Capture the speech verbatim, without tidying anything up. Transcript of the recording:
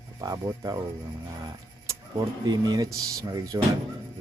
Paabot ta og mga forty minutes, mga kaigsuonan.